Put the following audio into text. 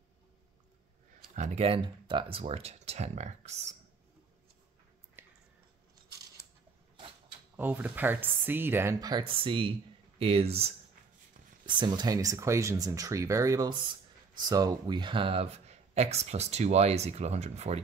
And again, that is worth 10 marks. Over to part C then. Part C is simultaneous equations in three variables. So we have x plus 2y is equal to 142.